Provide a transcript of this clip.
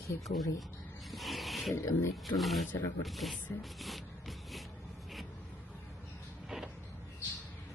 করি, সেই জন্য একটু নড়াচড়া করতেছে।